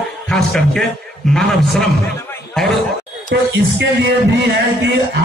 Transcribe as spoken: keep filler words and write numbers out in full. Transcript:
खास करके मानव श्रम। और तो इसके लिए भी है कि।